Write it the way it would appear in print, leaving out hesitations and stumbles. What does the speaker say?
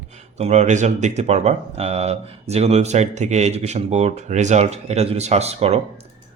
তোমরা রেজাল্ট দেখতে পারবা। যে কোনো ওয়েবসাইট থেকে education board result এটা যদি সার্চ করো।